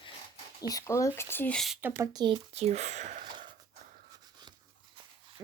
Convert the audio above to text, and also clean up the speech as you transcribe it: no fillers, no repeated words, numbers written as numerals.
Із колекції 100 пакетів.